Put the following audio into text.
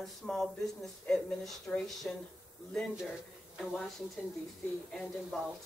Small Business Administration lender in Washington, D.C. and in Baltimore.